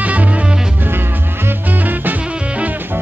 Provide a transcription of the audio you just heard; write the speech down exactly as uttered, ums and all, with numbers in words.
(no speech)